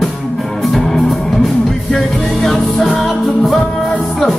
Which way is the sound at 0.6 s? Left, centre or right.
Centre.